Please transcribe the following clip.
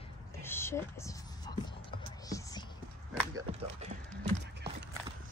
This shit is fucking crazy. Alright, we got a duck.